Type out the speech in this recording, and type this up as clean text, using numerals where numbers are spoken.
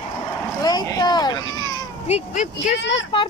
Later. We Christmas party.